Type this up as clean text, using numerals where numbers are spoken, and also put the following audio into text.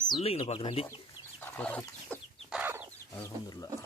பிள்ளைங்களை பார்க்குறேன்டி. அல்ஹம்துலில்லாஹ்.